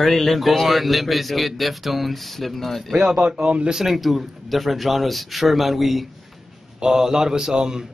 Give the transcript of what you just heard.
Early Limp Bizkit. Korn, Limp Bizkit, Deftones, Slipknot. But yeah, about listening to different genres. Sure, man, a lot of us.